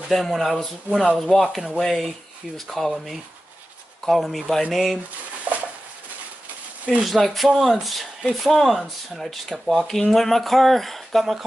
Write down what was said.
Then when I was walking away, he was calling me by name. He was like, Fonze, hey Fonze. And I just kept walking, went in my car, got my